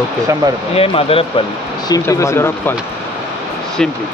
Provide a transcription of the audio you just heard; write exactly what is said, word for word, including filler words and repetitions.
Okay. शंभर रुपये. हे mother of pearl, Shimpi. Mother of pearl. Shimpi.